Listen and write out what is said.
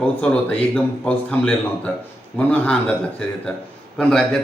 पाऊस चालू होता, एकदम पाऊस थांबलेला नव्हता, म्हणून हा अंदाज लक्षात येतात. पण राज्यात.